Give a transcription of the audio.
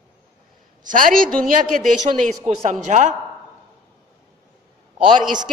सारी दुनिया के देशों ने इसको समझा और इसके।